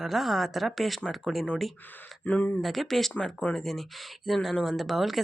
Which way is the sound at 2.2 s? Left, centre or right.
Left.